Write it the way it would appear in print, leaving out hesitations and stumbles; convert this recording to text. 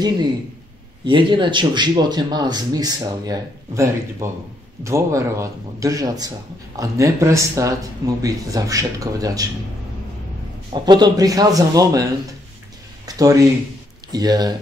Jediné, čo v živote má zmysel, je veriť Bohu, dôverovať mu, držať sa ho a neprestať mu byť za všetko vďačný. A potom prichádza moment, ktorý je